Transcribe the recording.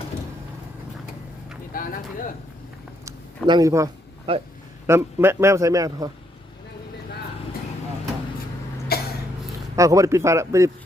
นี่ตานั่งสิเด้อ นั่งอยู่พอเฮ้ยแล้วแม่ใส่แม่พอ อ้าวเขาไม่ได้ปิดไฟแล้วไม่ได้